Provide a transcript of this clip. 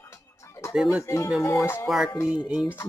They look even more sparkly, and you see